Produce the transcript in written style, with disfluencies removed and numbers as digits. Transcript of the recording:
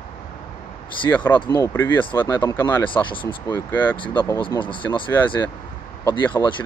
Всех рад вновь приветствовать на этом канале. Саша Сумской, как всегда, по возможности на связи. Подъехала очередная.